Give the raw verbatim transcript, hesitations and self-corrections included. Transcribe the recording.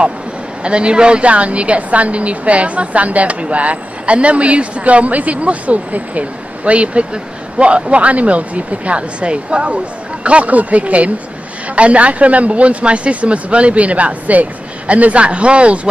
And then you roll down and you get sand in your face and sand everywhere. And then we used to go, is it mussel picking? Where you pick the, what, what animal do you pick out the sea? Cockles. Cockle picking. And I can remember once my sister must have only been about six, and there's like holes.